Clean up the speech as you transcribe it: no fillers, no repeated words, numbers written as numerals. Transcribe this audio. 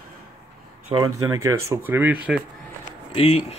Solamente tienen que suscribirse y